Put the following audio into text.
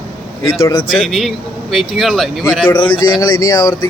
ഈ തുടർച്ച ഇനി വെയിറ്റിംഗ് ഉള്ള ഇനി ഈ തുടർ വിജയങ്ങൾ ഇനി ആവർത്തിക്കും.